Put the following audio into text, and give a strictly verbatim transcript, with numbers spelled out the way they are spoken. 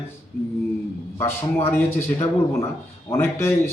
উম, ভারসাম্য হারিয়েছে সেটা বলবো না, অনেকটাই।